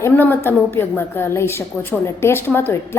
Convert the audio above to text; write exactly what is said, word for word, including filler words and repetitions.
એમનામ જ તમે ઉપયોગમાં લઈ શકો છો અને ટેસ્ટમાં તો એટલા.